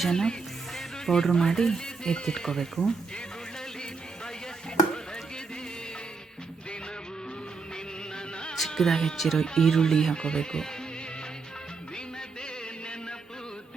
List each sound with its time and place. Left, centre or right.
0.1 s speech: left
8.1 s music: left
8.7 s speech: centre
9.1 s speech: centre
9.4 s speech: centre
10.2 s speech: left